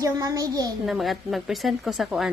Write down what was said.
Mami Ging. Na mag-present ko sa kuan.